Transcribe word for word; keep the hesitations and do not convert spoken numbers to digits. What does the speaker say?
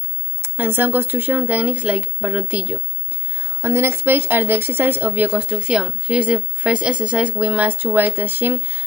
And some construction techniques like barrotillo. On the next page are the exercise of bioconstrucción. Here is the first exercise: we must to write a scheme.